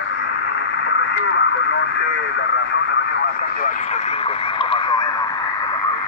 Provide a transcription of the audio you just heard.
Te recibo bajo, no sé la razón, te recibo bastante bajito, 5, 5 más o menos.